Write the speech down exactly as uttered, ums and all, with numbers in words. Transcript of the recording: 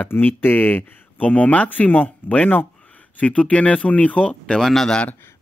Admite como máximo. Bueno, si tú tienes un hijo, te van a dar